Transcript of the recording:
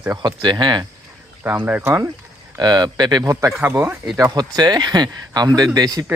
হচ্ছে, হ্যাঁ। তা আমরা এখন পেঁপে ভর্তা খাবো। এটা হচ্ছে আমাদের দেশি।